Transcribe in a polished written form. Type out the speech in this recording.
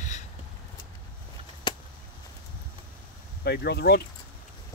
Babe, you're on the rod.